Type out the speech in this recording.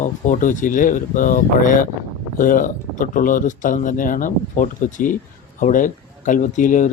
Fort കൊച്ചിയിലെ ഒരു പഴയ തൊട്ടുള്ള ഒരു സ്ഥലം തന്നെയാണ് ഫോർട്ട് കൊച്ചി. അവിടെ കൽവത്തിയിലെ ഒരു